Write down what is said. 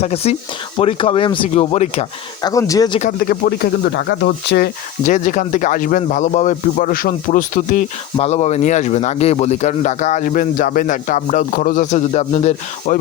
কাছাকাছি পরীক্ষা হবে, এমসিকিউ পরীক্ষা। এখন যে যেখান থেকে পরীক্ষা কিন্তু ঢাকাতে হচ্ছে, যে যেখান থেকে আসবেন ভালোভাবে প্রিপারেশন প্রস্তুতি ভালোভাবে নিয়ে আসবেন, আগেই বলি। কারণ ঢাকা আসবেন যাবেন, একটা আপ ডাউন খরচ আছে। যদি আপনাদের ওই